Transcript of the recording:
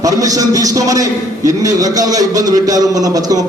Permission తీసుకోమని ఎన్ని రకాలుగా ఇబ్బంది పెట్టారు. మొన్న బతుకమ్మ.